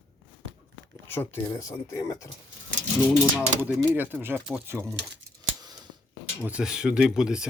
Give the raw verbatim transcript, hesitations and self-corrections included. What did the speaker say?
чотири сантиметри. Ну, воно треба буде міряти вже по цьому. Оце сюди буде ця.